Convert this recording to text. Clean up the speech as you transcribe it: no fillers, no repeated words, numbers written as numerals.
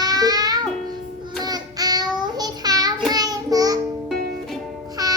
า มันเอาที่เท้าไม่เลอะ เท้า